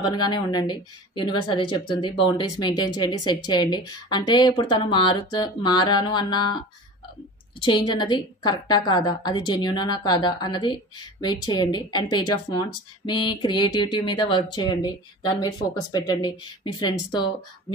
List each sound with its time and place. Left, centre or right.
0.0 s a woman's voice: centre
7.6 s a woman's voice: centre